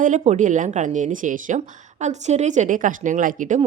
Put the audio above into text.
അതിലെ പൊടിയെല്ലാം കളഞ്ഞതിന് ശേഷം അത് ചെറിയ ചെറിയ കഷ്ണങ്ങളാക്കിയിട്ട്.